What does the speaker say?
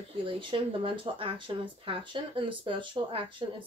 Circulation, the mental action is passion, and the spiritual action is